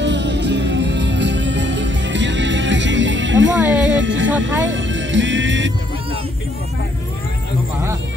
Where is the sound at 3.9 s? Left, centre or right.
Right.